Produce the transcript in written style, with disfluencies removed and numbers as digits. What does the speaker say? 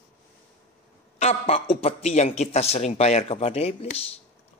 Apa upeti yang kita sering bayar kepada iblis?